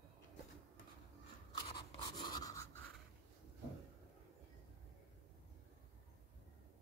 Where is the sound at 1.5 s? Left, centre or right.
Left.